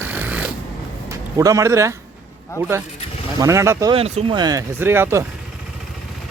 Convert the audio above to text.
ಊಟ ಮಾಡಿದ್ರೆ? ಊಟ ಮನಗಂಡಾತೋ ಏನು ಸುಮ್ಮ ಹೆಸರಿಗೆ ಆತೋ?